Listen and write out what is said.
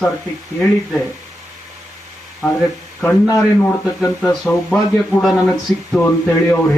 ಸರ್ತಿ ಕೇಳಿದ್ದೆ, ಆದ್ರೆ ಕಣ್ಣಾರೆ ನೋಡ್ತಕ್ಕಂಥ ಸೌಭಾಗ್ಯ ಕೂಡ ನನಗೆ ಸಿಕ್ತು ಅಂತೇಳಿ ಅವ್ರು.